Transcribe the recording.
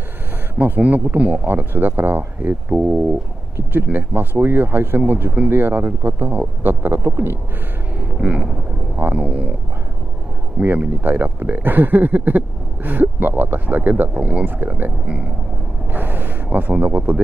まあそんなこともあるんですよ。だから、きっちりね、まあそういう配線も自分でやられる方だったら特に、むやみにタイラップでまあ私だけだと思うんですけどね。まあそんなことで。